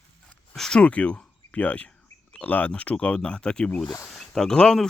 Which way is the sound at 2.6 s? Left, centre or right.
Left.